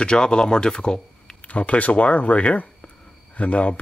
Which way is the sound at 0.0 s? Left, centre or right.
Left.